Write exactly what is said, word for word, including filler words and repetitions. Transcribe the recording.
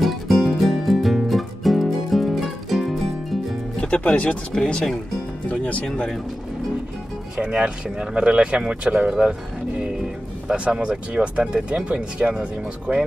¿Qué te pareció esta experiencia en Doña Hacienda Arena? Genial, genial. Me relajé mucho, la verdad. Eh, pasamos aquí bastante tiempo y ni siquiera nos dimos cuenta.